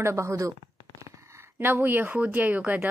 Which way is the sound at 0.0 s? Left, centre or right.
Right.